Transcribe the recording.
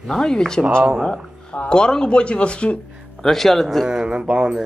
நாய் வச்சு அமிச்சாங்க. குரங்கு போச்சு ஃபர்ஸ்ட் ரஷ்யாலேருந்து. பாவம்.